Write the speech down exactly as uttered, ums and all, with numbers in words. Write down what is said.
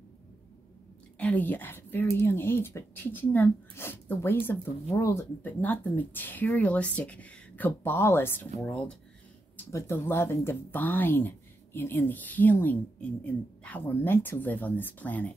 At a, at a very young age, but teaching them the ways of the world, but not the materialistic Kabbalist world, but the love and divine in, in the healing, in, in how we're meant to live on this planet.